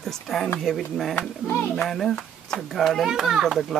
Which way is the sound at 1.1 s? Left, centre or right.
Left.